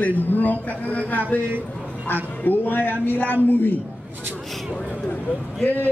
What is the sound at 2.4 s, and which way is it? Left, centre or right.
A man's voice, left.